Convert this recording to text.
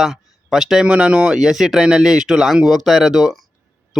First time ನಾನು AC ಟ್ರೈನಲ್ಲಿ ಇಷ್ಟು ಲಾಂಗ್ ಹೋಗ್ತಾ ಇರೋದು.